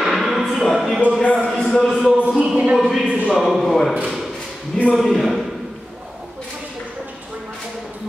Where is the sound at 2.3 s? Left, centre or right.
Right.